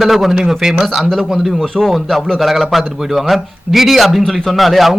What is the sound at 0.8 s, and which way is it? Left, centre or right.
A man's voice, centre.